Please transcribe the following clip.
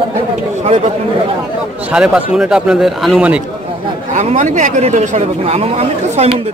5.5 মণ। 5.5 মণ এটা আপনাদের আনুমানিক? আনুমানিক এক রেট হবে 5.5 মণ, আনুমানিক তো 6 মণ।